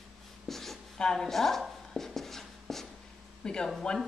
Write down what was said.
Add it up. We go 1